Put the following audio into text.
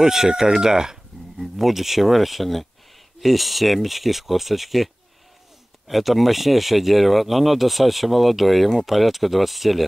Случай, когда, будучи выращены из семечки, из косточки, это мощнейшее дерево, но оно достаточно молодое, ему порядка 20 лет.